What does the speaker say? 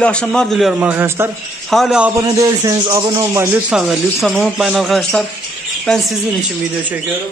Akşamlar diliyorum arkadaşlar. Hala abone değilseniz abone olmayı lütfen ve lütfen unutmayın arkadaşlar. Ben sizin için video çekiyorum.